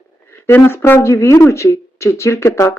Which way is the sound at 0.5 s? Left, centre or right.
Left.